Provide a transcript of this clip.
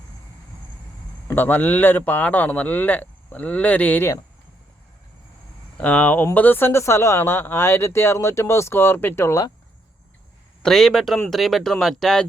കേട്ടോ. നല്ലൊരു പാടമാണ്, നല്ലൊരു ഏരിയയാണ്. 9 സെൻറ്റ് സ്ഥലമാണ്. 1650 സ്ക്വയർ ഫീറ്റുള്ള 3 bedroom 3 bedroom attach.